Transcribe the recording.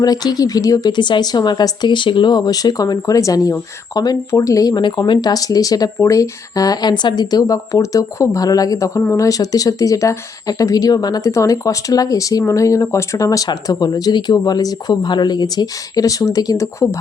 তোমরা কী কী ভিডিও পেতে চাইছো আমার কাছ থেকে সেগুলো অবশ্যই কমেন্ট করে জানিও। কমেন্ট পড়লেই, মানে কমেন্ট আসলেই সেটা পড়ে অ্যান্সার দিতেও বা পড়তেও খুব ভালো লাগে। তখন মনে হয় সত্যি সত্যি যেটা একটা ভিডিও বানাতে তো অনেক কষ্ট লাগে, সেই মনে হয় যেন কষ্টটা আমার সার্থক হলো। যদি কেউ বলে যে খুব ভালো লেগেছে, এটা শুনতে কিন্তু খুব।